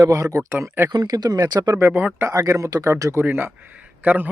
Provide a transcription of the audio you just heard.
ব্যবহার করতাম। এখন কিন্তু ম্যাচআপের ব্যবহারটা আগের মতো কার্যকরী না, কারণ।